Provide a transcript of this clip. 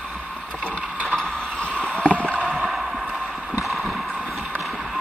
(no speech)